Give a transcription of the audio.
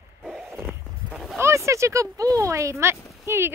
Oh, such a good boy. Mutt. Here you go.